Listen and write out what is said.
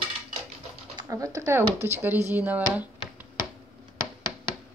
А вот такая уточка резиновая.